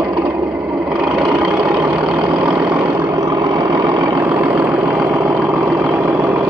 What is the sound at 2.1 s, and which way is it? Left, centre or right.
Vehicle, right.